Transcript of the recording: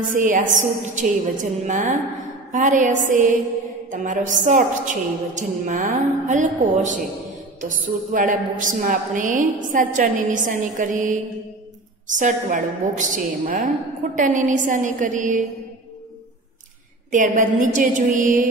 હશે. આ સૂટ છે એ વજનમાં ભારે હશે, તમારો શર્ટ છે એ વજનમાં હલકો હશે. તો સૂટવાળા બોક્સમાં આપણે સાચાની નિશાની કરીએ, શર્ટવાળું બોક્સ છે એમાં ખોટાની નિશાની કરીએ. ત્યારબાદ નીચે જોઈએ.